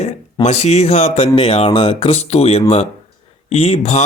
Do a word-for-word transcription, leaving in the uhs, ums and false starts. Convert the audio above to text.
മശീഹ തന്നെയാണ് ക്രിസ്തു എന്ന് ഈ ഭാ.